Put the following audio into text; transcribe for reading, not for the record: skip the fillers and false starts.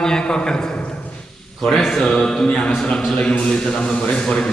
हें केलें. खरेंच तुमी हांगासर आमचे लागीं उलयतात, आमकां खरेंच बरें.